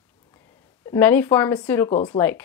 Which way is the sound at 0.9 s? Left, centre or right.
Centre.